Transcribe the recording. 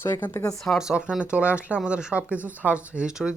So এখান থেকে search অপশানে চলে আসলে আমাদের সব কিছু সার্চ হিস্টোরি।